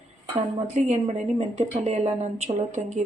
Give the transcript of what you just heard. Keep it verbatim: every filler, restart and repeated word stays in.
ನಾನು ಮೊದಲಿಗೆ ಏನು ಮಾಡೇನಿ, ಮೆಂತ್ಯ ಪಲ್ಯ ಎಲ್ಲ ನಾನು ಚಲೋ ತಂಗಿ.